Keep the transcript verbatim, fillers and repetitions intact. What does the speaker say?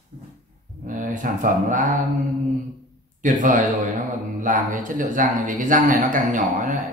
Sản phẩm nó đã tuyệt vời rồi, nó còn làm cái chất liệu răng này, vì cái răng này nó càng nhỏ nó lại.